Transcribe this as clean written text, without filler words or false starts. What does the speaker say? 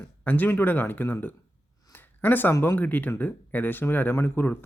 5 minute കൂടെ കാണിക്കുന്നുണ്ട്. അങ്ങനെ സംഭവം കിട്ടിയിട്ടുണ്ട്. ഏകദേശം ഒരു അരമണിക്കൂർ എടുത്തു.